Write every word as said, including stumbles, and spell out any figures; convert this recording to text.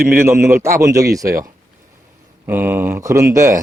밀리미터 넘는 걸 따본 적이 있어요. 어, 그런데.